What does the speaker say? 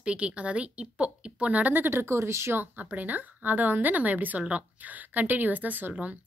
Speaking, அதாவது இப்போ நடந்துக்கிட்டு இருக்க ஒரு விஷயம் அப்படின்னா அதை வந்து நம்ம எப்படி சொல்கிறோம்? கண்டினியூஸ் தான் சொல்கிறோம்.